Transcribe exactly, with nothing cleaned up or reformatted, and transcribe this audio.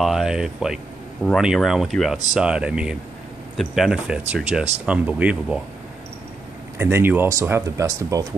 Like running around with you outside. I mean, the benefits are just unbelievable. And then you also have the best of both